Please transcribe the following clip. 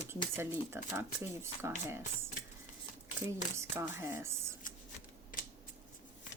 Кінця літа, так? Київська ГЕС. Київська ГЕС.